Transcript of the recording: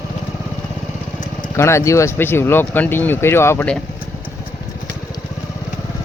ઘણા દિવસ પછી વ્લોગ કન્ટિન્યુ કર્યો આપણે.